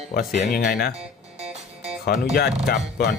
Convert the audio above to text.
ว่าเสียงยังไงนะ ขออนุญาตกลับก่อน